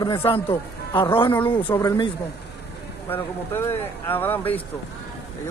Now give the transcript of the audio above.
Santo, arrójenos luz sobre el mismo. Bueno, como ustedes habrán visto, yo